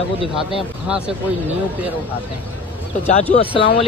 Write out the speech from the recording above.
आपको दिखाते हैं कहाँ से कोई न्यू पेयर उठाते हैं। तो चाचू अस्सलाम।